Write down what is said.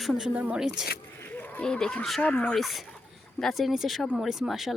সুন্দর সুন্দর মরিচ, এই দেখেন সব মরিচ, গাছের নিচে সব মরিচ, মাশাআল্লাহ।